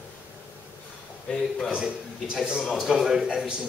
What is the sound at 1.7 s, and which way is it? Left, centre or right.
A man's voice, centre.